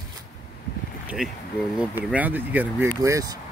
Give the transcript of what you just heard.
Okay, go a little bit around it. You got a rear glass.